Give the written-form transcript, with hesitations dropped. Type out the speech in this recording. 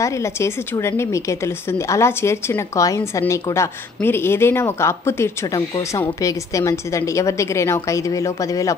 ఇలా చేసి చూడండి, మీకే తెలుస్తుంది. అలా చేర్చిన కాయిన్స్ అన్నీ కూడా మీరు ఏదైనా ఒక అప్పు తీర్చడం కోసం ఉపయోగిస్తే మంచిదండి. ఎవరి దగ్గరైనా ఒక 5,000 10,000.